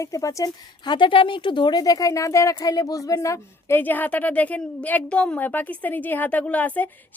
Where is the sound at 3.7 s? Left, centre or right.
Left.